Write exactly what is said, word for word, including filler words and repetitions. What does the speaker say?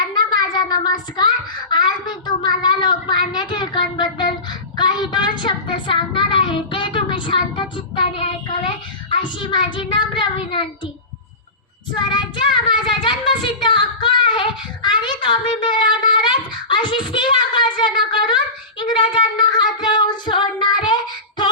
सर्वांना माझा नमस्कार. आज मी तुम्हाला लोकमान्य टिळकांबद्दल काही दोन शब्द सांगणार आहे. ते तुम्ही शांत चित्ताने ऐकावे अशी माझी नम्र विनंती. स्वराज्य हा माझा जन्मसिद्ध हक्क आहे आणि तो मी मिळवणारच, अशी सिंह गर्जना करून इंग्रजांना हादरवून सोडणारे.